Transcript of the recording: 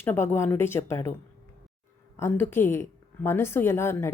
భగవానుడే చెప్పాడు. అందుకే మనసు ఎలా.